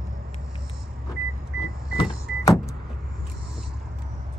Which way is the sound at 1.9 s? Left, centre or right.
Centre.